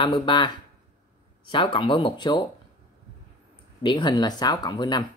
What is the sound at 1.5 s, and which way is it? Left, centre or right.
Speech, left.